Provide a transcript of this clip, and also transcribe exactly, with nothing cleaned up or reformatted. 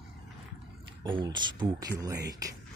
Old Spooky Lake.